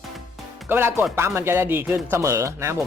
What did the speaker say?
ก็เวลากดปั๊มมันจะได้ดีขึ้นเสมอนะครับผม